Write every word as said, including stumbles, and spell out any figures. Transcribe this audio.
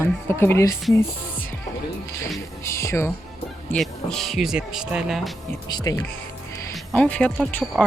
Bakabilirsiniz. Şu yetmiş, yüz yetmiş T L, yetmiş değil. Ama fiyatlar çok.